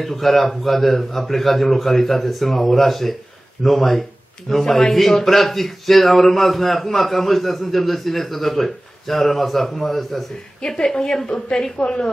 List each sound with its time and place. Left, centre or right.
0.0 s a man's voice: centre
10.8 s a woman's voice: centre